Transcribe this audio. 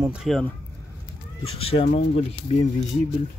Montrer de chercher un angle bien visible.